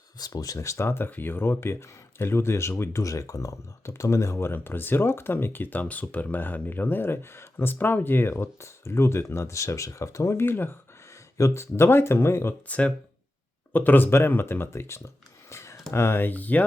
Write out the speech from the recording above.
В Сполучених Штатах, в Європі люди живуть дуже економно. Тобто ми не говоримо про зірок, там, які там супер-мега-мільйонери, а насправді от люди на дешевших автомобілях. І от давайте ми от це от розберемо математично. Я